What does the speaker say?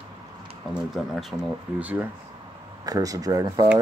I'll make that next one a little easier. Curse of Dragonfire.